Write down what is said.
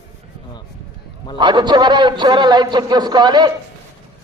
అటు చివర ఇటు చివర లైన్ చెక్ చేసుకోవాలి.